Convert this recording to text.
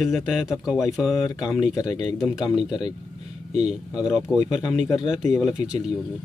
जल जाता है तो आपका वाइपर काम नहीं करेगा, एकदम काम नहीं करेगा। ये अगर आपका वाइपर काम नहीं कर रहा है तो ये वाला फ्यूज जली होगी।